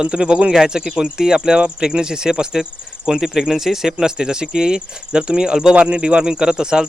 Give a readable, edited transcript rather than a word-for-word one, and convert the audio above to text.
पण तुम्ही बघून घ्यायचं की कोणती आपल्या प्रेग्नन्सी सेफ असते, कोणती प्रेग्नन्सी सेफ नसते. जसे की जर तुम्ही अल्बमार्नी डिवॉर्मिंग करत असाल.